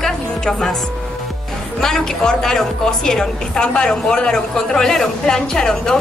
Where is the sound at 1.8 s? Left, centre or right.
Centre.